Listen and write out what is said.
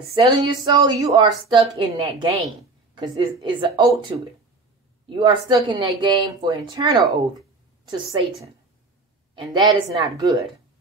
Selling your soul, you are stuck in that game because it's an oath to it. You are stuck in that game for eternal oath to Satan. And that is not good.